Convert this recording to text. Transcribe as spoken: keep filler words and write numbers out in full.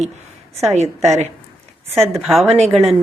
ಸಾಯುತ್ತಾರೆ. ಸದ್ಭಾವನೆಗಳನ್ನು.